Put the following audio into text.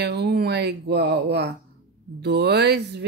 1 é igual a 2.